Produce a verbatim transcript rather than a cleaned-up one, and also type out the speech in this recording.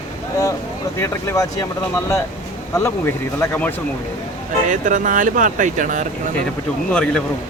തിയേറ്ററിൽ വാച്ച് ചെയ്യാൻ പറ്റുന്ന നല്ല നല്ല മൂവി ആയിരിക്കും, നല്ല കമേഴ്ഷ്യൽ മൂവി ആയിരിക്കും. എത്ര, നാല് പാർട്ടായിട്ടാണ് ഇറങ്ങുന്നത്? അതിനെപ്പറ്റി ഒന്നും അറിയില്ല ബ്രോ.